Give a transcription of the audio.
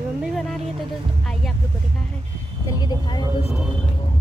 Mummy बना रही है। तो दोस्तों आइए आप लोग को दिखा रहे हैं, चलिए दिखा रहे हैं दोस्तों।